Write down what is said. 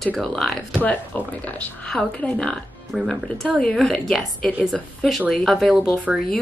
to go live. But oh my gosh, how could I not remember to tell you that yes, it is officially available for you.